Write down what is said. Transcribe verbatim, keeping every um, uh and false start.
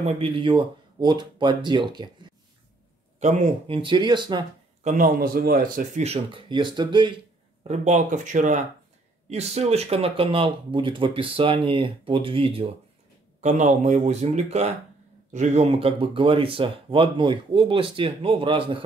Термобелье от подделки. Кому интересно, канал называется Fishing Yesterday, рыбалка вчера. И ссылочка на канал будет в описании под видео. Канал моего земляка. Живем мы, как бы говорится, в одной области, но в разных